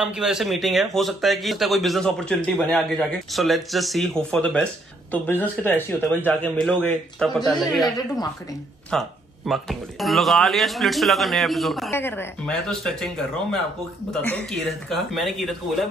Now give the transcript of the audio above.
की वजह से मीटिंग है, हो सकता है कि कोई बिजनेस अपॉर्चुनिटी बने आगे जाके। So let's just see, hope for the best. तो बिजनेस के तो ऐसे ही होता है भाई, जाके मिलोगे तब पता लगेगा। Related to marketing. हाँ, मार्केटिंग बढ़िया। लगा लिया स्प्लिट्सविला का नया एपिसोड। क्या कर रहा है? मैं तो स्ट्रेचिंग कर रहा हूँ। मैं आपको बताता हूँ कीरत का, मैंने कीरत को बोला।